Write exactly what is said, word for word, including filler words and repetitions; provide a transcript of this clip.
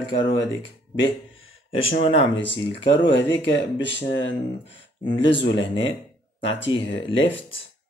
ال carreau هذيك. به، شنو نعمل يا سيدي؟ ال carreau هذيك باش نلزو لهنا، نعطيه left.